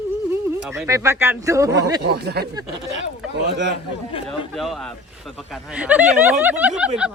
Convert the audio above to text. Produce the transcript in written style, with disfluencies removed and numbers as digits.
เอาไหม ไปประกันตัว พอได้ เดี๋ยวไปประกันให้นะ เดี๋ยวมันคือเป็น